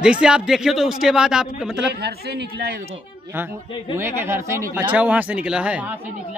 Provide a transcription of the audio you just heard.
जैसे आप देखे तो उसके बाद आप मतलब घर से निकला है, देखो। हाँ। कुएं के घर से निकला। अच्छा, वहाँ से निकला है। वहाँ से निकला।